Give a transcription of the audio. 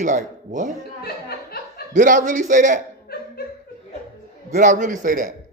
Like, what? Did I really say that? Did I really say that?